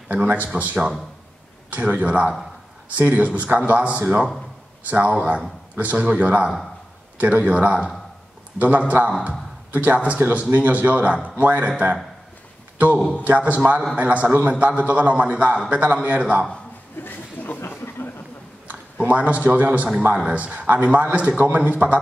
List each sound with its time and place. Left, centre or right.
0.1 s a man's voice: right
10.1 s a man's voice: right
17.0 s a sound: left
19.0 s a man's voice: right